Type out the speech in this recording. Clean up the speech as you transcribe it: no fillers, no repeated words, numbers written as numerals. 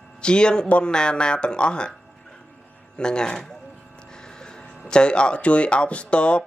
ជាងបុណ្យណាណាទាំងអស់ហ្នឹងហើយ។ ចៅអជួយអោបស្ទប។